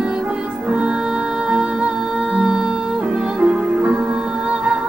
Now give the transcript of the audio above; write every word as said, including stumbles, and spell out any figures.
With love.